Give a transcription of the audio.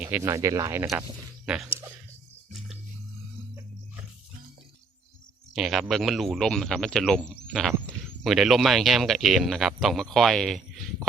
เฮ็ดหน่อยเด็ดหลายนะครับนะ นี่ครับเบิ้งมันหลู่ล่มนะครับ มันจะล่มนะครับ มือได้ล่มมากแค่มันก็เอ็นนะครับต้องมาค่อย